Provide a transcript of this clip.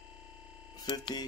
50.